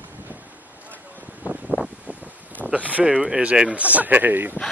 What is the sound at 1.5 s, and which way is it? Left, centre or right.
Wind, centre.